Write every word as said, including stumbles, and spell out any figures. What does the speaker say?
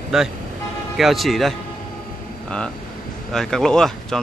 Đây, keo chỉ đây. Đó. Đây, các lỗ rồi, tròn.